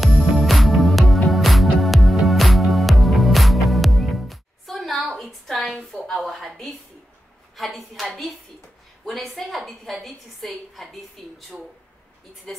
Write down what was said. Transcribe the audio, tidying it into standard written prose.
So now it's time for our hadithi. Hadithi hadithi. When I say hadithi hadithi, say hadithi njoo. It's the